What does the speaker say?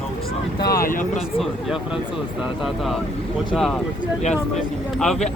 Так, я француз, та. А ви